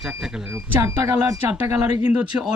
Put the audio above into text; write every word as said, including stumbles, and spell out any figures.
চারটা কালার, চারটা কালার, চারটা কালারে কিন্তু হচ্ছে।